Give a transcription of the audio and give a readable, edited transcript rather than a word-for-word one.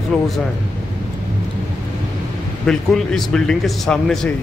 Floors हैं, बिल्कुल इस बिल्डिंग के सामने से ही।